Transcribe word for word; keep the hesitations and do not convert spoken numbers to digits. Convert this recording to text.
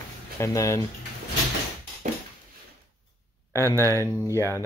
And then, and then, yeah.